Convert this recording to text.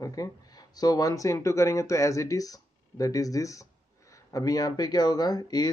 Okay, so 1 से into करेंगे तो as it is, that is this. अभी यहाँ पे क्या होगा, a